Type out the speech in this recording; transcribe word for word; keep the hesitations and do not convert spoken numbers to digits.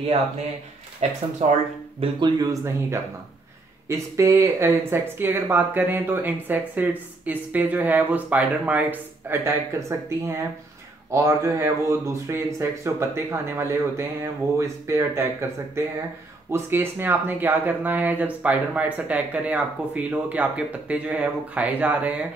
ये आपने Epsom salt बिल्कुल यूज़ नहीं करना। इस पे इंसेक्ट्स की अगर बात करें तो इंसेक्ट्स इस पे जो है वो spider mites attack कर सकती हैं और जो है वो दूसरे इंसेक्ट्स जो पत्ते खाने वाले होते हैं वो इस पे अटैक कर सकते हैं। उस केस में आपने क्या करना है, जब spider mites attack करें, आपको फील हो कि आपके पत्ते जो है वो खाए जा रहे हैं।